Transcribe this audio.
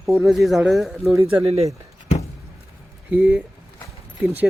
पूर्ण जी झाडं लोडिंग चाललेली आहेत ही 300.